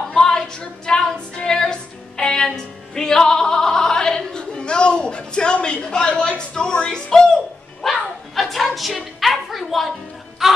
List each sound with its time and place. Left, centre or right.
0.1 s female singing: centre
8.4 s music: centre
9.2 s a sound: centre
10.4 s music: centre